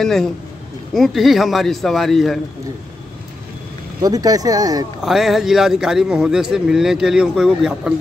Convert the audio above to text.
नहीं, ऊँट ही हमारी सवारी है। तो अभी कैसे आए हैं? आए हैं जिलाधिकारी महोदय से मिलने के लिए, उनको एगो ज्ञापन।